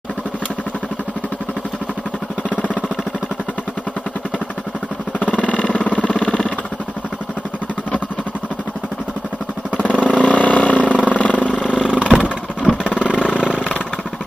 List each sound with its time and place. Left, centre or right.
5.2 s vehicle: left
9.8 s vehicle: left
11.9 s vehicle: right